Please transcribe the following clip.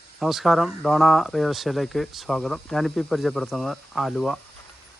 നമസ്കാരം, Donna real എസ്റ്റേറ്റിലേക്ക് സ്വാഗതം. ഞാനിപ്പോൾ ഈ പരിചയപ്പെടുത്തുന്നത് ആലുവ.